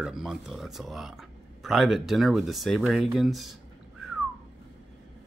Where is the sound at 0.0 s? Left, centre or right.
Centre.